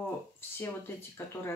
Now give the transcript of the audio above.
Все вот эти, которые